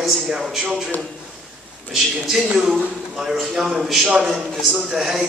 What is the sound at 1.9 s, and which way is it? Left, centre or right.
A man's voice, centre.